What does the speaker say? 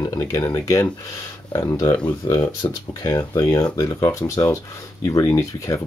And again and again, and with sensible care, they look after themselves. You really need to be careful.